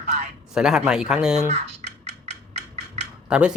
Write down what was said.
ใส่รหัสใหม่อีกครั้งหนึ่งตามด้วย